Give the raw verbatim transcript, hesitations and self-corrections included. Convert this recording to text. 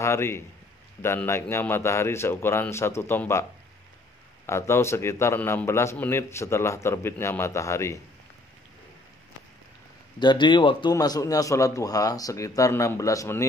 Matahari dan naiknya matahari seukuran satu tombak atau sekitar enam belas menit setelah terbitnya matahari. Jadi waktu masuknya sholat duha sekitar enam belas menit.